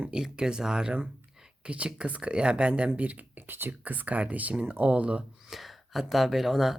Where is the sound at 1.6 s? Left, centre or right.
Right.